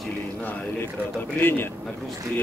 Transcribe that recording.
На электроотопление, нагрузки.